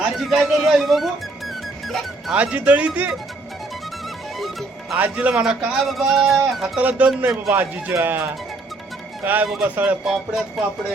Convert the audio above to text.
आजी काय करू राहिली बाबू? आजी दळी ती. आजीला म्हणा काय बाबा, हाताला दम नाही बाबा आजीच्या. काय बाबा, सगळ्या पापड्यात पापड्या.